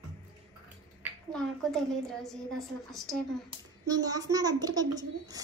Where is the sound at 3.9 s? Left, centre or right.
Centre.